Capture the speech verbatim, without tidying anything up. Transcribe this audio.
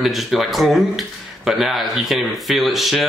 It'd just be like, clunk. But now you can't even feel it shift.